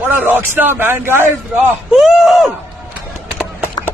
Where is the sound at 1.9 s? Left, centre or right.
Centre.